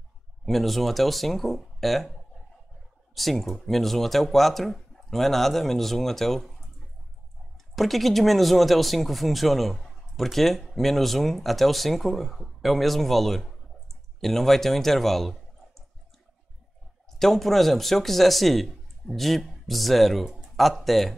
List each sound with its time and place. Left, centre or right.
0.5 s speech: centre
3.2 s speech: centre
7.7 s speech: centre
17.2 s speech: centre